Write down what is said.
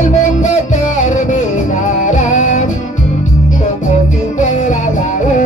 El mundo terminará como si fuera la